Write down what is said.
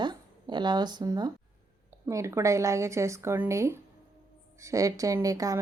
ఎలా వస్తుందో. మీరు కూడా ఇలాగే చేసుకోండి, షేర్ చేయండి, కామెంట్.